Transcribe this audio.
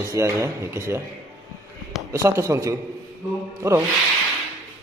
Malaysia ya guys ya. Wis adus, Bang Jo? Urung.